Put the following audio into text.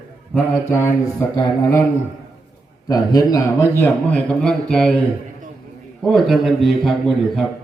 พระอาจารย์สการอารัน ก็เห็นหน้ามาเยี่ยมมาให้กำลังใจ โอ้ จะแม่นดีครับมื้อนี้ครับ